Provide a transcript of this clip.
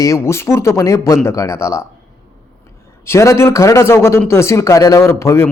उत्स्फूर्तपणे बंद करण्यात आला. शहरातील खर्डा चौकातून तहसील कार्यालयावर भव्य.